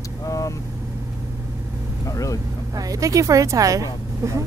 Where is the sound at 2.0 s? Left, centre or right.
Left.